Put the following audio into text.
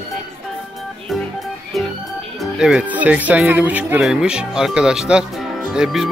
Evet, 87,5 liraymış arkadaşlar. Biz